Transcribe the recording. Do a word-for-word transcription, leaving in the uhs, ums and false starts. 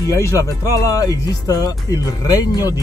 Aici la Vetralla există Il Regno di.